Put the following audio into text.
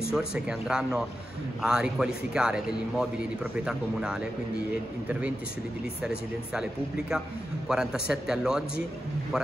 Risorse che andranno a riqualificare degli immobili di proprietà comunale, quindi interventi sull'edilizia residenziale pubblica, 47 alloggi,